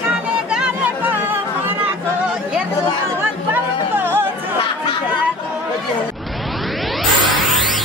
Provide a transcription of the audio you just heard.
गरेको।